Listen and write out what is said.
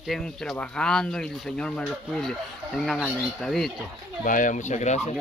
Estén trabajando y el Señor me los cuide, tengan alentaditos. Vaya, muchas gracias.